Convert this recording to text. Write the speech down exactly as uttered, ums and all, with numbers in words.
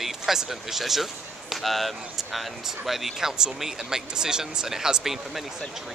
The president of Rzeszów, um, and where the council meet and make decisions, and it has been for many centuries.